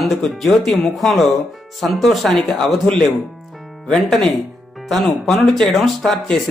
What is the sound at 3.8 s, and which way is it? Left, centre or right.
Speech, centre.